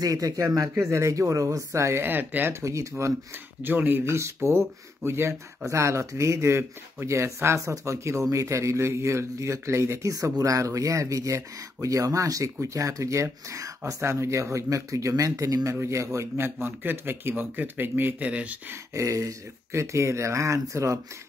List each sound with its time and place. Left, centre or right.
0.0 s speech: right
0.7 s speech: right
2.0 s speech: right
2.6 s speech: right
3.6 s speech: right
4.0 s speech: right; by 18.6 s centre
18.9 s speech: right